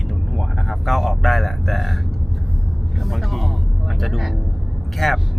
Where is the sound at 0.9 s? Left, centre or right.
Centre.